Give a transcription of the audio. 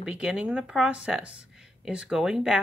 Beginning the process is going back.